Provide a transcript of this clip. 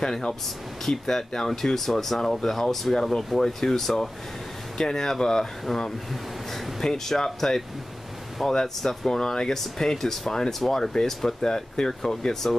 Kind of helps keep that down too, so it's not all over the house. We got a little boy too, so can't have a paint shop type, all that stuff going on. I guess the paint is fine, it's water-based, but that clear coat gets a